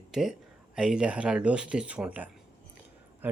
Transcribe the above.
5 ఎకరాల డోసు తెచ్చుకుంటా.